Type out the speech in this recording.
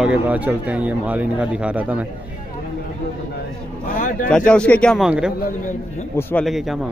आगे बात चलते हैं। ये माल इनका दिखा रहा था मैं। चाचा उसके क्या मांग रहे हो? उस वाले के क्या मांग?